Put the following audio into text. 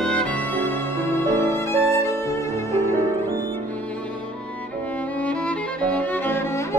(no speech)